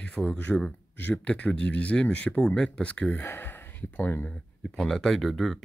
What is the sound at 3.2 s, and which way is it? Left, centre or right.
Speech, left.